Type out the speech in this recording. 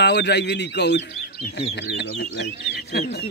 I was driving the cow.